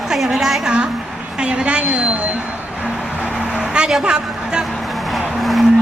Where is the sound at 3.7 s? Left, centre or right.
Centre.